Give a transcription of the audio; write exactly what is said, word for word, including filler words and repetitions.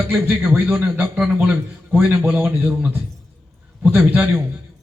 તકલીફ થઈ કે વૈદ્યોને, ડૉક્ટરને બોલાવી, કોઈને બોલાવવાની જરૂર નથી. પોતે વિચાર્યું.